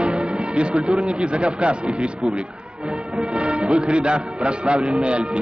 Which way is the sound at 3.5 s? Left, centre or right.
Centre.